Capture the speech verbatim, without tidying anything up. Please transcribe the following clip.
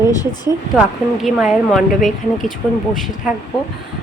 এসেছি। তো এখন গিয়ে মায়ের মণ্ডপে এখানে কিছুক্ষণ বসে থাকবো।